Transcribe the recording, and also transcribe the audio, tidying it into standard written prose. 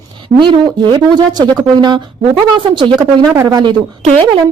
మీరు ఏ పూజ చెయ్యకపోయినా, ఉపవాసం చెయ్యకపోయినా పర్వాలేదు. కేవలం